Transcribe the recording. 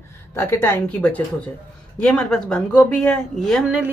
ताकि टाइम की बचत हो जाए। ये हमारे पास बंद गोभी है, ये हमने।